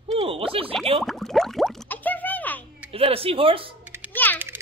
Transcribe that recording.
Ooh, what's this, Ezekiel? Is that a seahorse? Yeah.